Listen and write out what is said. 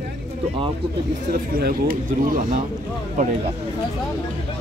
तो आपको फिर इस तरफ जो है वो ज़रूर आना पड़ेगा।